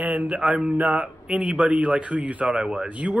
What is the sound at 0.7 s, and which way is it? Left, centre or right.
Speech, right.